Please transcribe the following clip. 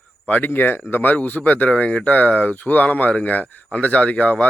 படிங்க. இந்த மாதிரி உசுப்பேத்துறவங்கிட்ட சூதானமாக இருங்க. அந்த சாதிக்காவா.